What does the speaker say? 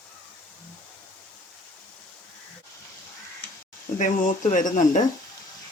ഇത് മൂത്ത് വരുന്നുണ്ട്.